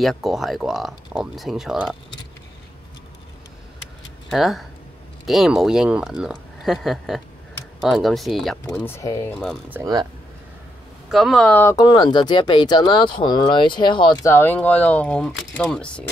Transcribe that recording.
一個係啩？我唔清楚啦。係啦，竟然冇英文喎，可能今次日本車咁啊唔整啦。咁啊，功能就只係避震啦，同類車殼就應該都好都唔少。